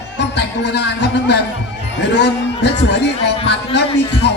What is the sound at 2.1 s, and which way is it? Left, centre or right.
A man's voice, left.